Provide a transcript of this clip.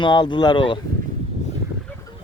Aldılar o.